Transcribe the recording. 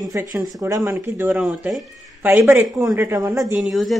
Infections కూడా మనకి దూరం అవుతాయి. ఫైబర్ ఎక్కువ ఉండటం వల్ల దీని యూజెస్.